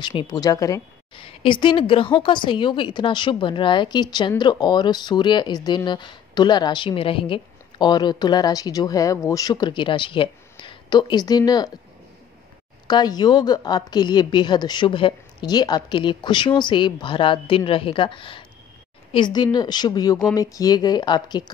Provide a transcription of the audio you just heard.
लक्ष्मी पूजा करें। इस दिन ग्रहों का संयोग इतना शुभ बन रहा है कि चंद्र और सूर्य इस दिन तुला राशि में रहेंगे और तुला राशि जो है वो शुक्र की राशि है। तो इस दिन का योग आपके लिए बेहद शुभ है। ये आपके लिए खुशियों से भरा दिन रहेगा। इस दिन शुभ योगों में किए गए आपके।